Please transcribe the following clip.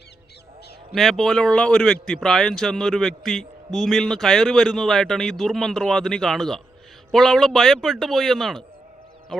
പോലുള്ള ഒരു വ്യക്തി, പ്രായം ചെന്നൊരു വ്യക്തി ഭൂമിയിൽ നിന്ന് കയറി വരുന്നതായിട്ടാണ് ഈ ദുർമന്ത്രവാദിനി കാണുക. അപ്പോൾ അവൾ ഭയപ്പെട്ടു പോയി എന്നാണ്.